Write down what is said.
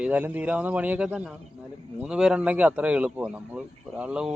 ചെയ്താലും തീരാവുന്ന പണിയൊക്കെ തന്നെയാണ്. എന്നാലും 3 പേരുണ്ടെങ്കിൽ അത്ര എളുപ്പമാണ്. നമ്മൾ ഒരാളുടെ.